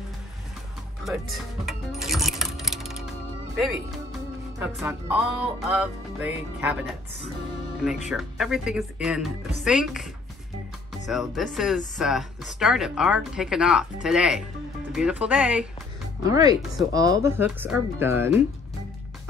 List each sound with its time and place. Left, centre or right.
1.0 s coin: centre
3.5 s speech: centre
4.7 s music: centre
8.1 s music: centre
11.1 s music: centre
16.3 s speech: centre